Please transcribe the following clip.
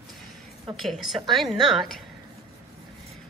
Okay, so I'm not